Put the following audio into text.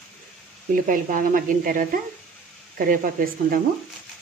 ఉల్లిపాయలు బాగా మగ్గిన తర్వాత కరివేపాకు వేసుకుందాము.